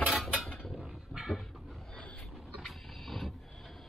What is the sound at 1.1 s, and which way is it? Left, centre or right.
Dog, centre.